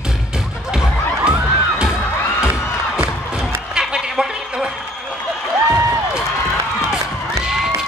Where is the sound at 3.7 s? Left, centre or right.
Centre.